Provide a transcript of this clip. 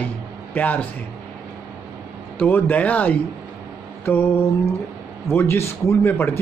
प्यार से। तो वो दया आई तो वो जिस स्कूल में पढ़ती।